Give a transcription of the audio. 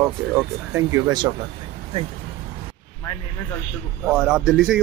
Okay, thank you, best of luck. Thank you. My name is Aditya Gupta. और आप दिल्ली से ही?